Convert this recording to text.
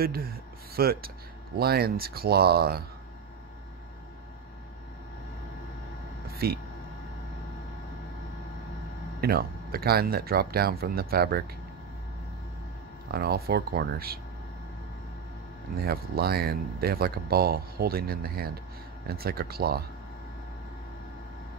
Woodfoot lion's claw feet. You know, the kind that drop down from the fabric on all four corners. And they have like a ball holding in the hand, and it's like a claw.